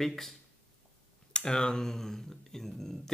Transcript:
Picks, and in